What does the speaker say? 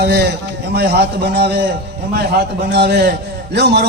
એમાંય હાથ બનાવે, એમાંય હાથ બનાવે. લ્યો મારો.